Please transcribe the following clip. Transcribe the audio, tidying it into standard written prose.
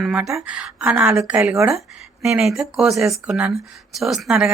అనమాట. ఆ 4 కాయలు కూడా నేనైతే కోసేసుకున్నాను. చూస్తున్నారు.